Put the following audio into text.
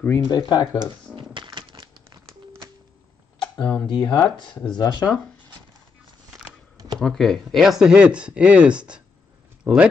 Green Bay Packers. Und die hat Sascha. Okay, erste Hit ist.